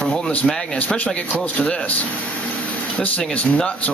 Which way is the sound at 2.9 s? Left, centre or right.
Left.